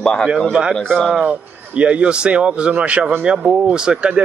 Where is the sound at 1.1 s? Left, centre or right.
Centre.